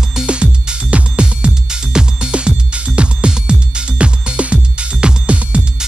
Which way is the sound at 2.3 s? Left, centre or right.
Right.